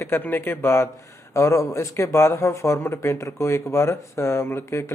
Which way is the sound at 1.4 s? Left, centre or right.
Left.